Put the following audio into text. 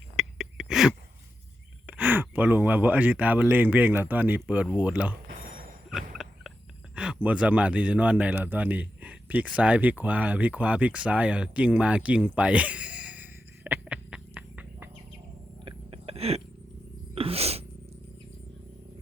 พ่อลุงว่าพ่ออาชิตาบรรเลงเพลงแล้วตอนนี้เปิดโหวตแล้ว บ่สามารถที่จะนอนได้แล้วตอนนี้พลิกซ้ายพลิกขวาพลิกขวาพลิกซ้ายกลิ้งมากลิ้งไป